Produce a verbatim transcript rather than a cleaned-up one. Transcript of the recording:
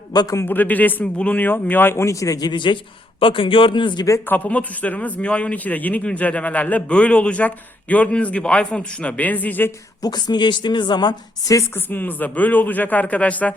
Bakın, burada bir resmi bulunuyor. M I U I on ikide gelecek. Bakın, gördüğünüz gibi kapama tuşlarımız M I U I on ikide yeni güncellemelerle böyle olacak. Gördüğünüz gibi iPhone tuşuna benzeyecek. Bu kısmı geçtiğimiz zaman ses kısmımız da böyle olacak arkadaşlar.